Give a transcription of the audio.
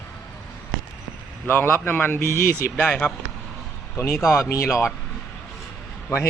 รองรับน้ำมัน B20 ได้ครับ ตรงนี้ก็มีหลอด ไว้ให้